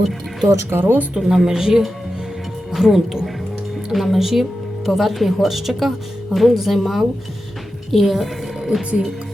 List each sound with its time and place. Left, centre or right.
0.4 s speech: right
1.1 s speech: centre